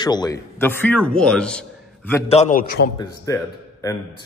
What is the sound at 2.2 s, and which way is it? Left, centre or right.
Speech, left.